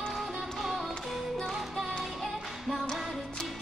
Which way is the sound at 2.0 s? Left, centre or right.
Centre.